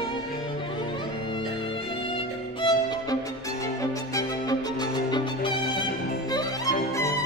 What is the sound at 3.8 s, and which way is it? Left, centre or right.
Music, centre.